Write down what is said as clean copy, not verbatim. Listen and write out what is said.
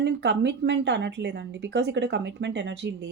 నేను commitment అనట్లేదండి. Because ఇక్కడ commitment energy లేదు.